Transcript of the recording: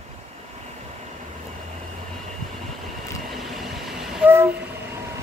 (no speech)